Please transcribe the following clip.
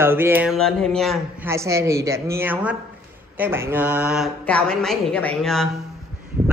Từ video em lên thêm nha. Hai xe thì đẹp như nhau hết. Các bạn cao mấy mấy thì các bạn.